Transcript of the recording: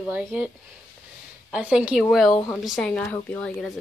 You like it? I think you will. I'm just saying I hope you like it as a